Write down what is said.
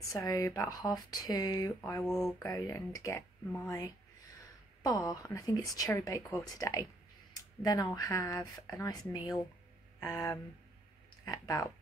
So about 2:30 I will go and get my bar, and I think it's cherry bakewell today. Then I'll have a nice meal at about